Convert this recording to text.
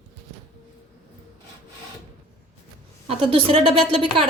आता दुसऱ्या डब्यातलं बी काढ.